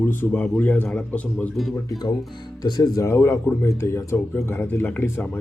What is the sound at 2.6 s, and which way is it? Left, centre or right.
Speech, left.